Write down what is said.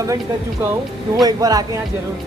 Comment कर चुका हूँ कि वो एक बार आके यहाँ जरूर।